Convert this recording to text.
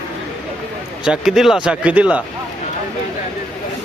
Sakidila, sakidila.